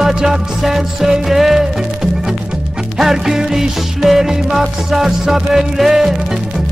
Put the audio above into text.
Olacak sen söyle. Her gün işlerim aksarsa böyle.